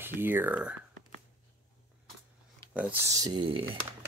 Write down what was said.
Here. Let's see.